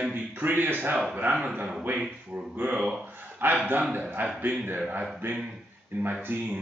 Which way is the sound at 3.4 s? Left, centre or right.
Right.